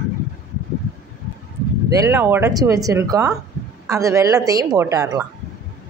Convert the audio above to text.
வெல்லம் உடச்சி வச்சுருக்கோம், அந்த வெல்லத்தையும் போட்டுடலாம்.